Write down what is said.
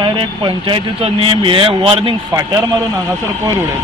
Direct पंचायतीचो name हे warning फाट्यार मारून हांगासर कोयर उडयता.